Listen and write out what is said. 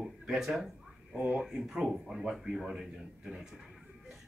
Better or improve on what we've already donated.